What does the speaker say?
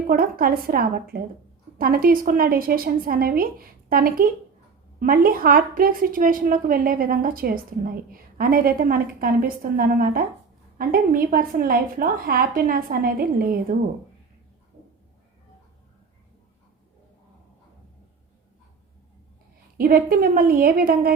కూడా కలిసి రావట్లేదు. తను తీసుకున్న డెసిషన్స్ అనేవి తనకి మళ్ళీ హార్ట్ బ్రేక్ సిచ్యువేషన్లోకి వెళ్ళే విధంగా చేస్తున్నాయి అనేది అయితే మనకి కనిపిస్తుంది అనమాట. అంటే మీ పర్సన్ లైఫ్లో హ్యాపీనెస్ అనేది లేదు. ఈ వ్యక్తి మిమ్మల్ని ఏ విధంగా